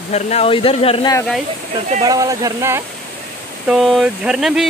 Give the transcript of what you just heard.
झरना, और इधर झरना है गाइस, सबसे बड़ा वाला झरना है। तो झरने भी।